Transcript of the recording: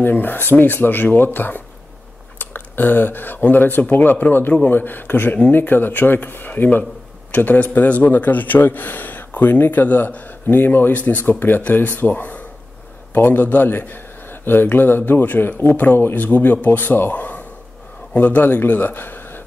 Smisla života. Onda recimo pogleda prema drugome, kaže nikada čovjek ima 40-50 godina, kaže čovjek koji nikada nije imao istinsko prijateljstvo. Pa onda dalje gleda drugo čovjek, upravo izgubio posao. Onda dalje gleda,